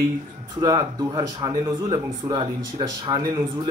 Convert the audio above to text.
এই সূরা আদ-দুহার শানে নজুল এবং সূরা আল ইনশিরাহ শানে নজুল।